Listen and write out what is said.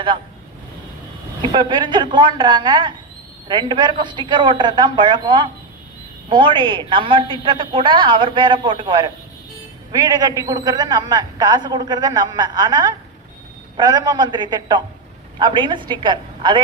தான் இப்ப பிரிஞ்சிருக்கோன்றாங்க. ரெண்டு பேருக்கும் ஸ்டிக்கர் ஓட்டுறது தான் பழக்கம். மோடி நம்ம திட்டத்துக்கு கூட அவர் பேரை போட்டுக்குவாரு. வீடு கட்டி கொடுக்கறத நம்ம, காசு கொடுக்கறத நம்ம, ஆனா பிரதம மந்திரி திட்டம் அப்படின்னு ஸ்டிக்கர். அதே.